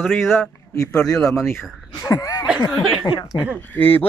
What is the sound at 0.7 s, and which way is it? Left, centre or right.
Speech, left.